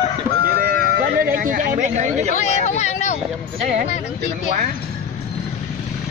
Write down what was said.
Quên nữa để chia cho em này. Thôi em không ăn đâu. Đây hả? Không ăn đừng chia. Quá.